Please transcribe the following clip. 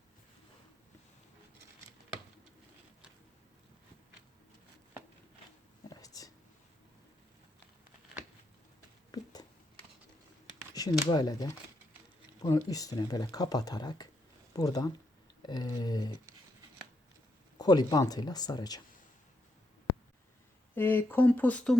Evet. Bitti. Şimdi böyle de bunu üstüne böyle kapatarak buradan koli bantıyla saracağım. Kompostum.